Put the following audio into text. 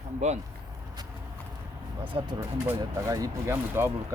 한번 마사토를 한번 였다가 이쁘게 한번 놔볼까.